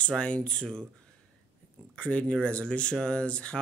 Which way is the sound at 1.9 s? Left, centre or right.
Left.